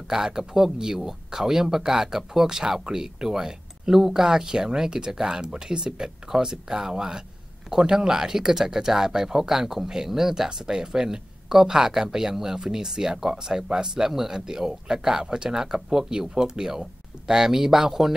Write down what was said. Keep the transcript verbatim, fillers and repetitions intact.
กาศกับพวกยิว เขายังประกาศกับพวกชาวกรีกด้วย ลูกาเขียนไว้ในกิจการบทที่ สิบเอ็ด ข้อ สิบเก้า ว่า คนทั้งหลายที่กระจัดกระจายไปเพราะการข่มเหงเนื่องจากสเตเฟน ก็พากันไปยังเมืองฟินิเซียเกาะไซปรัสและเมืองอันติโอกและกล่าวพระวจนะกับพวกยิวพวกเดียว แต่มีบางคน